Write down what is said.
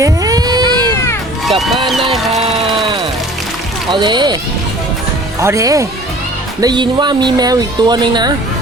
กลับบ้านได้ค่ะ ออเด ออเด ได้ยินว่ามีแมวอีกตัวหนึ่งนะ